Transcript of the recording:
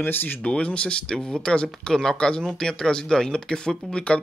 Nesses dois, não sei se eu vou trazer pro canal caso eu não tenha trazido ainda, porque foi publicado.